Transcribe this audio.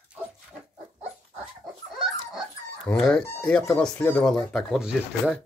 Этого следовало... Так, вот здесь ты, да?